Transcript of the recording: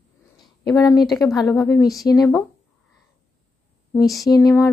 এবার আমি এটাকে ভালোভাবে মিশিয়ে নেব। মিশিয়ে নেওয়ার